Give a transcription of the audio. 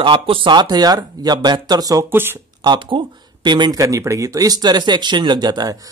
आपको 7,000 या 7,200 कुछ आपको पेमेंट करनी पड़ेगी। तो इस तरह से एक्सचेंज लग जाता है।